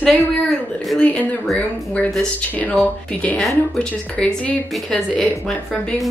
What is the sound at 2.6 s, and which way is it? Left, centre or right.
Speech, centre.